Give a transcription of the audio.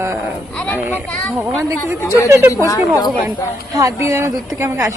মানে ভগবান দেখতে দেখতে ছোট্ট একটা পুচকে ভগবান হাত দিয়ে যেন দূর থেকে আমাকে।